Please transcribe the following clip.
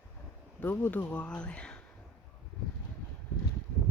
Добудували.